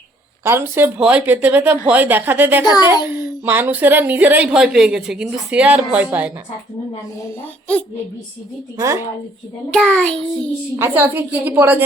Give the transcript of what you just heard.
কারণ সে ভয় পেতে পেতে, ভয় দেখাতে দেখাতে মানুষেরা নিজেরাই ভয় পেয়ে গেছে, কিন্তু সে আর ভয় পায় না। হ্যাঁ? আচ্ছা, আজকে কি কি পড়া?